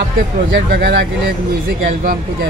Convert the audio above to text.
आपके प्रोजेक्ट वगैरह के लिए म्यूज़िक एल्बम कुछ?